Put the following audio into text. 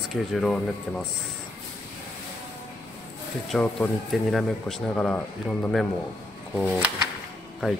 スケジュールを練ってます。手帳と日程にらめっこしながら、いろんなメモをこう書い